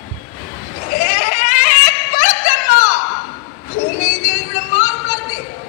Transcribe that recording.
ഭൂമിദേവിയുടെ മാർപ്പിളർത്തി.